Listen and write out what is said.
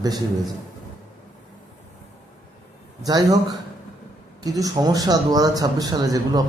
বেশি রয়েছে। যাই হোক, কিছু সমস্যা 2026 সালে যেগুলো।